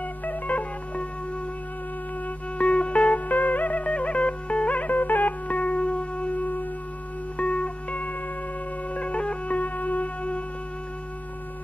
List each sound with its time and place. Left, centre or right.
0.2 s music: left
2.2 s music: left
7.3 s music: left
9.6 s music: left